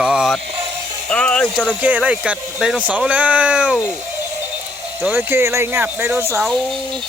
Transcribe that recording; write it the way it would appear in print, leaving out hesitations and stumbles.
อด เอ้ยจระเข้ไล่กัดไดโนเสาร์แล้ว จระเข้ไล่งาบไดโนเสาร์